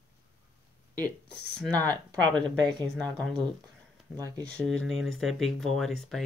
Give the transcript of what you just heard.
It's not, probably the back is not going to look like it should, and then it's that big voided space.